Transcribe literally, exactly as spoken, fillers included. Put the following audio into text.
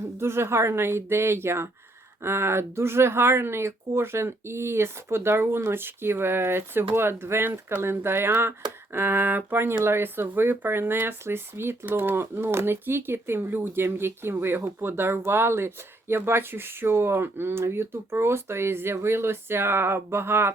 Дуже гарна ідея. Е, Дуже гарний кожен із подаруночків е, цього адвент-календаря. Е, Пані Ларисо, ви принесли світло, ну, не тільки тим людям, яким ви його подарували. Я бачу, що м, в YouTube просторі з'явилося багато.